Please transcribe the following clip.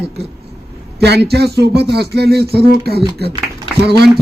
त्यांच्या सोबत असलेले सर्व कार्यकर्ते सर्वांचे.